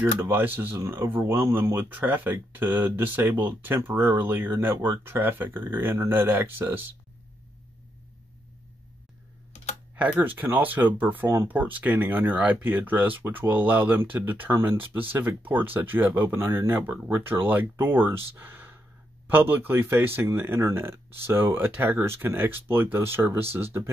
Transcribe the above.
Your devices and overwhelm them with traffic to disable temporarily your network traffic or your internet access. Hackers can also perform port scanning on your IP address, which will allow them to determine specific ports that you have open on your network, which are like doors publicly facing the internet. So attackers can exploit those services depending